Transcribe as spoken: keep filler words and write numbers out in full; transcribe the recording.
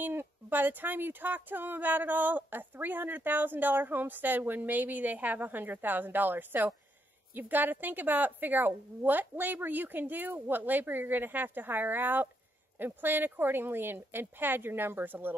By the time you talk to them about it all, a three hundred thousand dollar homestead when maybe they have a hundred thousand dollars. So you've got to think about, figure out what labor you can do, what labor you're gonna have to hire out, and plan accordingly and, and pad your numbers a little.